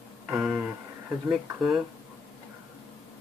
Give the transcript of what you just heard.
Hajime-kun.